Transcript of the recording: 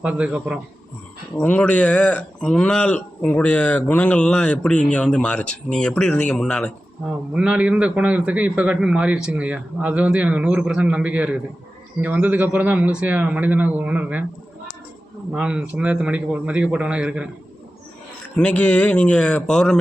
பார்த்ததுக்கப்புறம். உங்களுடைய முன்னால் உங்களுடைய குணங்கள்லாம் எப்படி இங்கே வந்து மாறுச்சு? நீங்கள் எப்படி இருந்தீங்க முன்னால்? முன்னால் இருந்த குணத்துக்கு இப்போ காட்டிலும் மாறிடுச்சுங்க ஐயா. அது வந்து எனக்கு 100% நம்பிக்கையாக இருக்குது. இங்கே வந்ததுக்கப்புறம் தான் முழுசையாக மனிதனாக உணர்றேன். நான் சமுதாயத்தை மதிக்கப்பட்டவனாக இருக்கிறேன். இன்றைக்கி நீங்கள் பௌர்ணமி.